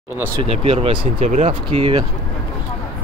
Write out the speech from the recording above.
У нас сегодня 1 сентября в Киеве.